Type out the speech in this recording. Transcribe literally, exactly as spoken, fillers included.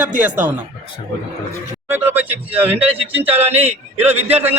విజ్ఞప్తి చేస్తా ఉన్నాం. కార్మికులపై శిక్ష- వెంటనే శిక్షించాలని ఈరోజు విద్యార్థి.